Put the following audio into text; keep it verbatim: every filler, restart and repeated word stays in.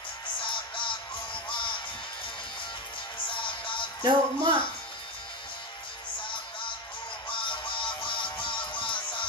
Ça plane pour moi. Ça plane pour moi.